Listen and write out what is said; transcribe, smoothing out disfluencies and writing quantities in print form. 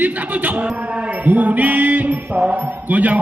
ท่านผู้ชม คู่นี้ ก็ยัง